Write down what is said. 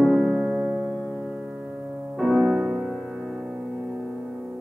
(no speech)